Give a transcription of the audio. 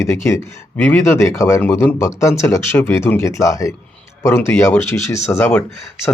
देखील विविध देखाव्यांमधून भक्तांचं लक्ष वेधून घेतलं आहे. परंतु यावर्षीची सजावट.